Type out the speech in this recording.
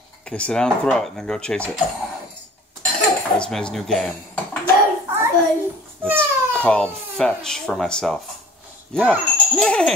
Okay, sit down and throw it and then go chase it. Esme's new game. It's called Fetch for Myself. Yeah.